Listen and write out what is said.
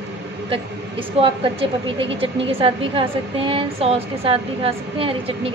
इसको आप कच्चे पपीते की चटनी के साथ भी खा सकते हैं, सॉस के साथ भी खा सकते हैं, हरी चटनी।